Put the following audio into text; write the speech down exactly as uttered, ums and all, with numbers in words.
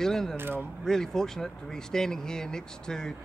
Zealand, and I'm really fortunate to be standing here next to